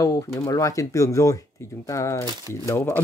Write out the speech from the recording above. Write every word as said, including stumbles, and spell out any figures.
Nếu mà loa trên tường rồi thì chúng ta chỉ đấu vào âm.